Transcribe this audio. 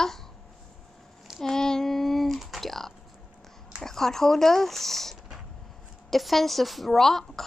And yeah, record holders. Defensive Rock.